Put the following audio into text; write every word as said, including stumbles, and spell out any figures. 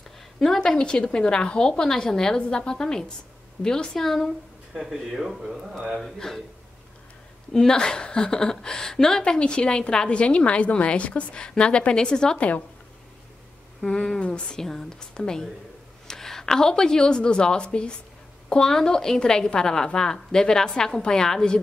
Não é permitido pendurar roupa nas janelas dos apartamentos. Viu, Luciano? Eu? Eu não, é a Vivi. Não. Não é permitida a entrada de animais domésticos nas dependências do hotel. Hum, Luciano, você também. A roupa de uso dos hóspedes, quando entregue para lavar, deverá ser acompanhada de